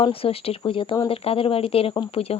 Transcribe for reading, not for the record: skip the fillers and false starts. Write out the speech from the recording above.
ষষ্ঠীর পুজো। তোমাদের কাদের বাড়িতে এরকম পুজো?